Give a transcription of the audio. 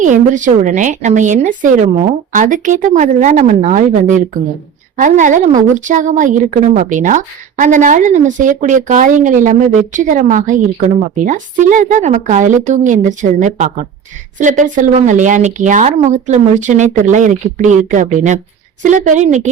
எந்திரிச்ச உடனே நம்ம என்ன செய்யறோமோ அதுக்கேத்த மாதிரி தான் நம்ம நாள் வந்து இருக்குங்க. அதனால நம்ம உற்சாகமா இருக்கணும் அப்படின்னா, அந்த நாள்ல நம்ம செய்யக்கூடிய காரியங்கள் எல்லாமே வெற்றிகரமாக இருக்கணும் அப்படின்னா, சிலர் தான் நம்ம காலையில தூங்கி எந்திரிச்சதுமே பார்க்கணும். சில பேர் சொல்லுவாங்க இல்லையா, இன்னைக்கு யார் முகத்துல முழிச்சனே தெரியல, எனக்கு இப்படி இருக்கு அப்படின்னு. சில பேர் இன்னைக்கு